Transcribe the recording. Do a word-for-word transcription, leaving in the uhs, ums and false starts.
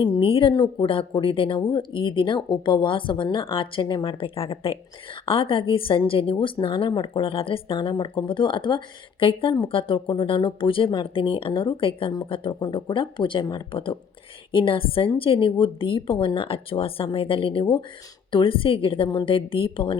ನೀರನ್ನು ಕೂಡ ಕುಡಿದೆ ನಾವು ಈ ದಿನ ಉಪವಾಸವನ್ನು ಆಚರಣೆ ಮಾಡಬೇಕಾಗತ್ತೆ. ಹಾಗಾಗಿ ಸಂಜೆ ನೀವು ಸ್ನಾನ ಮಾಡ್ಕೊಳ್ಳೋರಾದರೆ ಸ್ನಾನ ಮಾಡ್ಕೊಬೋದು, ಅಥವಾ ಕೈಕಾಲು ಮುಖ ತೊಳ್ಕೊಂಡು ನಾನು ಪೂಜೆ ಮಾಡ್ತೀನಿ ಅನ್ನೋರು ಕೈಕಾಲು ಮುಖ ತೊಳ್ಕೊಂಡು ಕೂಡ ಪೂಜೆ ಮಾಡ್ಬೋದು. ಇನ್ನು ಸಂಜೆ ನೀವು ದೀಪವನ್ನು ಹಚ್ಚುವ ಸಮಯದಲ್ಲಿ ನೀವು ತುಳಸಿ ಗಿಡದ ಮುಂದೆ ದೀಪವನ್ನು.